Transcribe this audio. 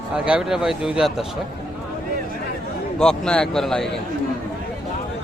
আর গাভিটার ভাই 2 দাঁত দর্শক, বকনা একবারে লাগে কিন্তু।